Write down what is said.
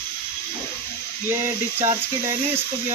ये डिस्चार्ज की लाइन है, इसको भी।